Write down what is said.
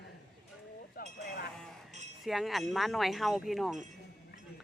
เสียงอันมาหน่อยเฮาพี่น้อง